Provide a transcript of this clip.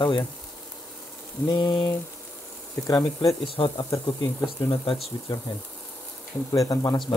Tahu ya. Ini the ceramic plate is hot after cooking. Please do not touch with your hand. Ini kelihatan panas banget.